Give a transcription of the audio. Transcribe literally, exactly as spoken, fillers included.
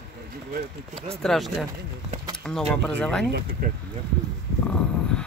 Страшное новообразование.